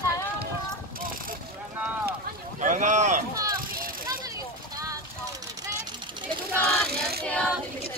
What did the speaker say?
안녕하세요.